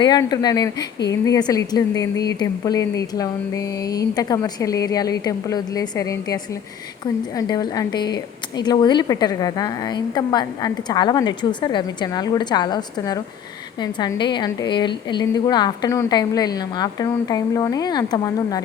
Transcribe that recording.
అంటున్నా నేను, ఏంది అసలు ఇట్లుంది ఏంది ఈ టెంపుల్, ఏంది ఇట్లా ఉంది, ఇంత కమర్షియల్ ఏరియాలో ఈ టెంపుల్ వదిలేసారు ఏంటి అసలు, కొంచెం అంటే ఇట్లా వదిలిపెట్టరు కదా. ఇంత అంటే చాలామంది చూసారు కదా మీరు, జనాలు కూడా చాలా వస్తున్నారు. మేము సండే అంటే వెళ్ళింది కూడా ఆఫ్టర్నూన్ టైంలో వెళ్ళినాము. ఆఫ్టర్నూన్ టైంలోనే అంతమంది ఉన్నారు.